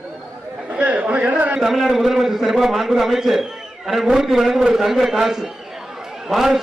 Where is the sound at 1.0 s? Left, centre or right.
Right.